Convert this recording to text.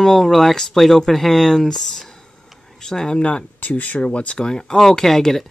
Normal, relaxed, blade open hands. Actually, I'm not too sure what's going on. Oh, okay, I get it.